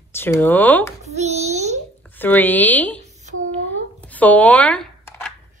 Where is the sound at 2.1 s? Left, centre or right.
Centre.